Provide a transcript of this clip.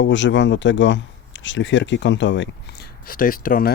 Używam do tego szlifierki kątowej. Z tej strony.